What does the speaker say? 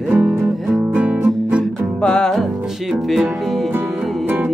Bate feliz.